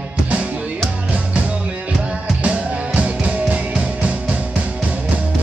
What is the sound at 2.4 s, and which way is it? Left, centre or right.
Music, right.